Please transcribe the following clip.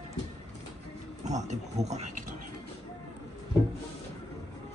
まあでも動かないけどね。